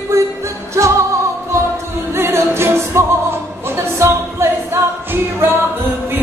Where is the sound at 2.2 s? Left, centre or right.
Right.